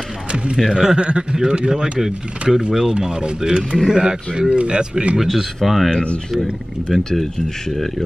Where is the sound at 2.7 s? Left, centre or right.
Right.